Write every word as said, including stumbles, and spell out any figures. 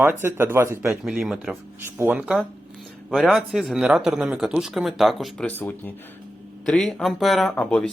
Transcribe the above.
двадцять та двадцять п'ять міліметрів шпонка. Варіації з генераторними катушками також присутні. три ампера або